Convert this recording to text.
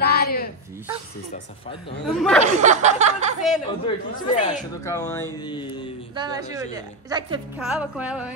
Vixe, você está safadona. Ô, Dur, o que você acha do Cauã e da Ana Júlia? Já que você ficava com ela.